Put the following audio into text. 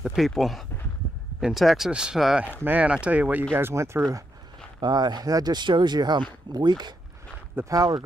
The people in Texas, man, I tell you what you guys went through. That just shows you how weak the power